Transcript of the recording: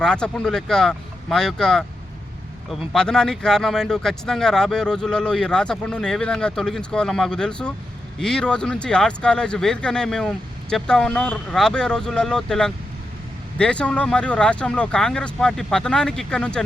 రాచపుండు లెక్క మా యొక్క పతనానికి కారణమైండు. ఖచ్చితంగా రాబోయే రోజులలో ఈ రాచపుండును ఏ విధంగా తొలగించుకోవాలో మాకు తెలుసు. ఈ రోజు నుంచి ఆర్ట్స్ కాలేజ్ వేదికనే మేము చెప్తా ఉన్నాం. రాబోయే రోజులలో దేశంలో మరియు రాష్ట్రంలో కాంగ్రెస్ పార్టీ పతనానికి ఇక్కడ నుంచి.